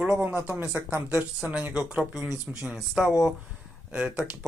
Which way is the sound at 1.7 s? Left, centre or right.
Centre.